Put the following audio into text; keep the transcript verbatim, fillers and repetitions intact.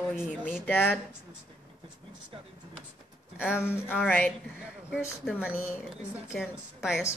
You made that. Um, alright. Here's the money. You can buy us.